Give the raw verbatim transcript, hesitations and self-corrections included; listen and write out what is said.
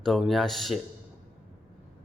သုညရှစ်။